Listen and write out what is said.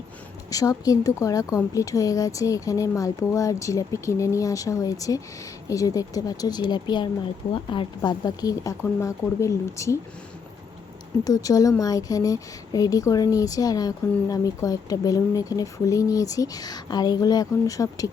সব কিন্তু করা কমপ্লিট হয়ে গেছে। এখানে মালপোয়া আর জিলাপি কিনে নিয়ে আসা হয়েছে। এই যে দেখতে পাচ্ছ জিলাপি আর মালপোয়া, আর বাদবাকি এখন মা করবে লুচি। তো চলো মা এখানে রেডি করে নিয়েছে। আর এখন আমি কয়েকটা বেলুন এখানে ফুলিয়ে নিয়েছি। আর এগুলো এখন সব ঠিক।